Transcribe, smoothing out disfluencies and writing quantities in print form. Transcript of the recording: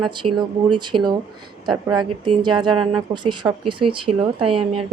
ছিল, ভুড়ি ছিল, তারপর আগের দিন যা যা রান্না করছি সব কিছুই ছিল, তাই আমি আর।